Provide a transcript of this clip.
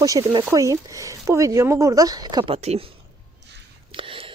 Poşetime koyayım. Bu videomu burada kapatayım.